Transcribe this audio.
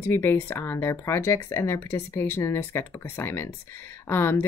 To be based on their projects and their participation in their sketchbook assignments.